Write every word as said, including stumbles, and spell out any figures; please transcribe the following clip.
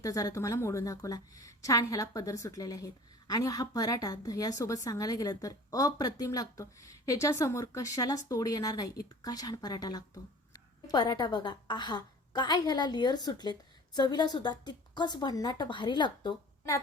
तर जरा तुम्हाला मोडून दाखवला. छान ह्याला पदर सुटलेले आहेत आणि हा पराठा दह्यासोबत सांगायला गेलं तर अप्रतिम लागतो. ह्याच्यासमोर कशालाच तोड येणार नाही, इतका छान पराठा लागतो. पराठा बघा, आहा काय ह्याला लेअर सुटलेत, चवीला सुद्धा तितकंच भन्नाट भारी लागतो. आणि.